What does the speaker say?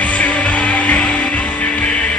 Сюда.